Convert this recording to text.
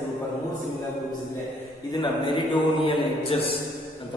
Group, ಮೂರು similar groups ಇದ್ರೆ ಇದನ್ನ ಮೆರಿಡೋನಿಯಲ್ ಎಡ್ಜಸ್ ಅಂತ.